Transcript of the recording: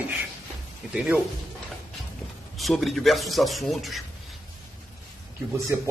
Entendeu? Sobre diversos assuntos que você